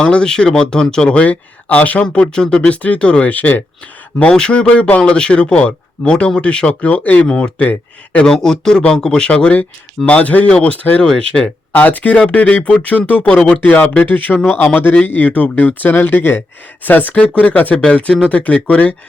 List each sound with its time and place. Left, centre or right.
0.0 s speech: left
1.1 s speech: left
2.0 s speech: left
2.6 s speech: left
3.2 s speech: left
4.3 s speech: left
8.2 s a man's voice: centre
9.3 s speech: left
12.2 s speech: left
12.5 s speech: left
15.3 s speech: left
16.8 s speech: left
17.2 s speech: left
17.8 s speech: left